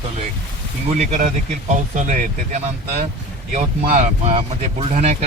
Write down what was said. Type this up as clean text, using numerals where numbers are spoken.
चालू आहे. हिंगोलीकडे देखील पाऊस चालू आहे. त्याच्यानंतर यवतमाळ म्हणजे बुलढाण्याकडे.